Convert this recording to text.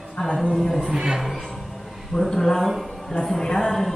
A la de un niño de 5 años. Por otro lado, la acelerada.